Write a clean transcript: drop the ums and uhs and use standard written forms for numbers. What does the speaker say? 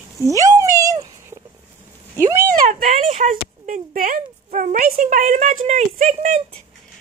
You mean that Vanny has been banned from racing by an imaginary figment?